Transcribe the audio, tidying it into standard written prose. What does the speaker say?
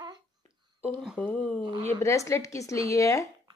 ओहो, ये ब्रेसलेट किस लिए है?